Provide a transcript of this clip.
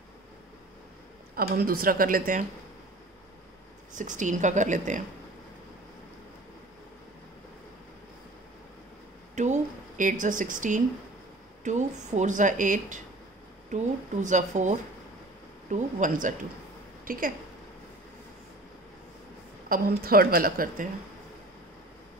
अब हम दूसरा कर लेते हैं, 16 का कर लेते हैं। 2 8 ज़ा 16, 2 4 ज़ा 8, 2 2 ज़ा 4, 2 1 ज़ा 2। ठीक है, अब हम थर्ड वाला करते हैं।